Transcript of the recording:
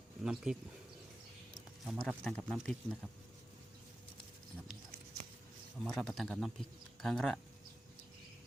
น้ำพริก เอามารับประทานกับน้ำพริกนะครับ นี่ครับ เอามารับประทานกับน้ำพริกครั้งละ